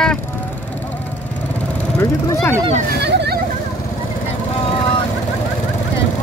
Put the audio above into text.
Lho iki terusan iki.